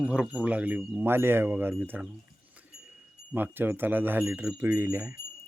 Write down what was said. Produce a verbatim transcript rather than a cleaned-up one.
भरपूर लागली. माले आहे वगार मित्रांनो. मागच्या वेताला दहा लिटर पिळलेली आहे.